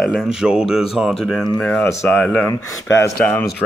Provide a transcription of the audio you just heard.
Shoulders haunted in their asylum. Pastimes.